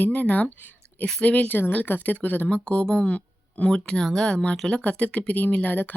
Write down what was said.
என்னன்னா, இஸ்ரவேல் ஜனங்கள் கர்த்தருக்கு விரோதமாக கோபம் மூட்டினாங்க. அது மாத்திரம் இல்ல, கர்த்தருக்கு பிரியமில்லாத.